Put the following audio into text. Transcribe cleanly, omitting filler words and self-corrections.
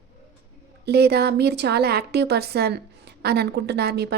లేదా మీరు చాలా యాక్టివ్ పర్సన్ అని అనుకుంటున్నారు మీ.